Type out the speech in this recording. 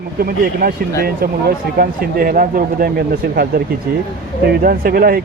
मुख्यमंत्री एकनाथ शिंदे यांचा मुलगा श्रीकांत शिंदे ह्याला जर उमेदवारी मिळत नसेल खासदारकीची, तर विधानसभेला हे.